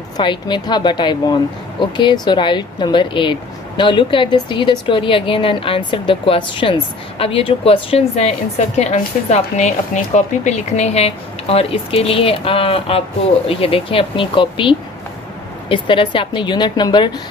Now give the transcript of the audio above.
Fight में था, but I won. Okay, so write number 8. Now look at this, read the story again and answer the questions. अब ये जो questions हैं, इन सब के आंसर्स आपने अपनी कॉपी पे लिखने हैं और इसके लिए आपको ये देखें अपनी कॉपी, इस तरह से आपने यूनिट नंबर।